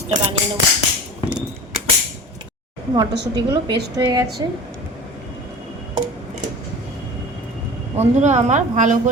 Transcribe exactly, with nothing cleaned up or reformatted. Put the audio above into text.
বানিয়ে নেব। মটরশুঁটিগুলো পেস্ট হয়ে গেছে। বন্ধুরা, আমার ভালো করে।